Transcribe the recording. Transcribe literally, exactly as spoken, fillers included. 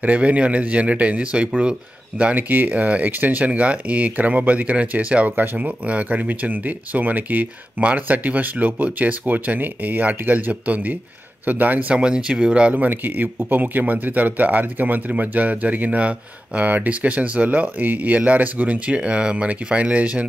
Revenue అనేది generate అయింది. So ఇప్పుడు దానికి ఎక్స్టెన్షన్గా ఈ క్రమబద్ధీకరణ చేసే అవకాశము కనిపించింది. సో మనకి March thirty first లోపు చేసుకోవచ్చని ఈ ఆర్టికల్ చెప్తోంది. సో దానికి సంబంధించి వివరాలు మనకి ఈ ఉప ముఖ్యమంత్రి తర్వాత ఆర్థిక మంత్రి మధ్య జరిగిన డిస్కషన్స్ వల్ల ఈ ఎల్ఆర్ఎస్ గురించి మనకి ఫైనలైజేషన్.